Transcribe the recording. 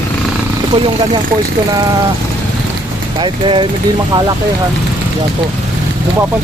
Ito po yung kanyang pwesto na kahit hindi naman kalakihan. Yan po. Kung